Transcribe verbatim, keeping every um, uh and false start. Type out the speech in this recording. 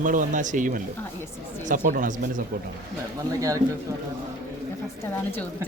നമ്മൾ വന്നാൽ ചെയ്യുമല്ലോ. ആ, യെസ് യെസ്. സപ്പോർട്ടാണ്, ഹസ്ബൻഡ് സപ്പോർട്ടാണ്. നല്ല ക്യാരക്ടേഴ്സ്. ഞാൻ ഫസ്റ്റ് അതാണ് ചോദിച്ചത്.